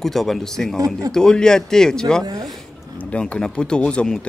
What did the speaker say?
Kuta bando osenga ngo nde tolia te, tu vois. Donc na poto okozwa moto.